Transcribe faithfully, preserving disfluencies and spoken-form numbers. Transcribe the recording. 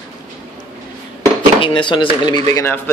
Thinking this one isn't gonna be big enough, but